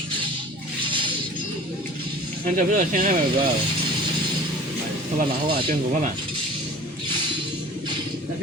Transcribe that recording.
ဟန်တယ်ဘယ်လိုဆင်းရမှာပြောဟိုဘက်မှာဟိုကတွင်ကိုဘက်မှာ။